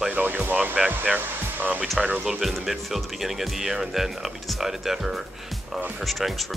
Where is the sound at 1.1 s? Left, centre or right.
Right.